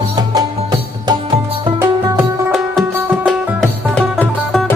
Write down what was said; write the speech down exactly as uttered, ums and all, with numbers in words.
(no speech)